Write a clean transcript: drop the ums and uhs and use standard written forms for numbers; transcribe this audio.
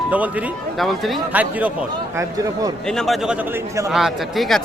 33 33 504। 504। এই নাম্বারে যোগাযোগ করলে ইনশাআল্লাহ। আচ্ছা, ঠিক আছে।